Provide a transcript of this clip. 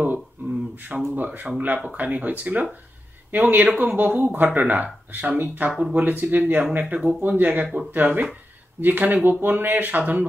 সংলাপ ওখানে হয়েছিল। এবং এরকম বহু ঘটনা। স্বামী ঠাকুর বলেছিলেন যে এমন একটা গোপন জায়গা করতে হবে যেখানে গোপনে সাধন।